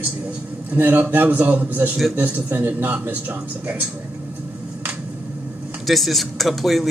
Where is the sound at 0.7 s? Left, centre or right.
Right.